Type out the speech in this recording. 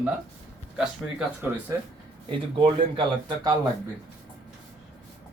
না, কাশ্মীরি কাজ করেছে। এই যে গোল্ডেন কালারটা কার লাগবে?